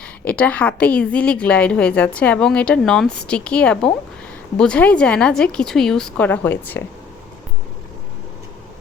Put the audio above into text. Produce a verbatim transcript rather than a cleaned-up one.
এটা হাতে easily glide হয়ে যাচ্ছে এবং এটা নন স্টিকি এবং বোঝাই যায় না যে কিছু ইউজ করা হয়েছে।